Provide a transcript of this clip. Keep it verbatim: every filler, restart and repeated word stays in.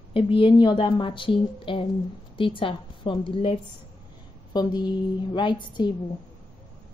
Maybe any other matching um, data from the left, from the right table.